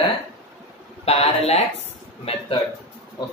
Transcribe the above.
Parallax method.